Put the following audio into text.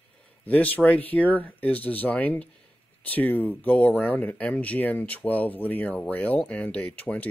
This right here is designed to go around an MGN12 linear rail and a 20